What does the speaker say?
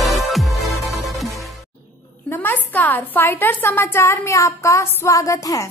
नमस्कार, फाइटर समाचार में आपका स्वागत है।